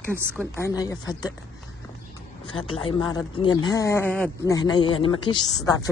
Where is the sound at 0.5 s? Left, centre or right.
Centre.